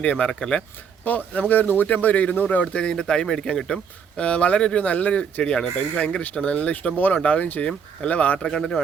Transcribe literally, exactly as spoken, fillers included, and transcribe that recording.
ചെയ്യാൻ മറക്കല്ലേ. അപ്പോൾ നമുക്ക് ഒരു നൂറ്റമ്പത് രൂപ ഇരുന്നൂറ് രൂപ കൊടുത്ത് കഴിഞ്ഞാൽ ഇതിന്റെ തൈ മേടിക്കാൻ കിട്ടും. ആ, വളരെ ഒരു നല്ലൊരു ചെടിയാണ് കേട്ടോ. എനിക്ക് ഭയങ്കര ഇഷ്ടമാണ്. നല്ല ഇഷ്ടം പോലെ ഉണ്ടാവുകയും ചെയ്യും. നല്ല വാട്ടർ കണ്ടന്റുമാണ്.